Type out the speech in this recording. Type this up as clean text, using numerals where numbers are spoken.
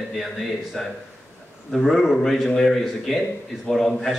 Down there. So the rural regional areas again is what I'm passionate.